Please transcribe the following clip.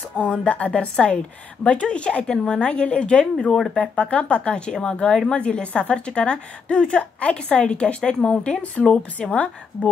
On the other side. بچو، یہِ چھِ اَتٮ۪ن وَنان، ییٚلہِ أسۍ جیٚمہِ روڈ پٮ۪ٹھ پَکان پَکان چھِ یِوان گاڑِ منٛز، ییٚلہِ أسۍ سفر چھِ کَران، تُہۍ وٕچھِو اَکہِ سایڈٕ کیٛاہ چھِ تَتہِ ماوُنٛٹین سلوپٕس یِوان۔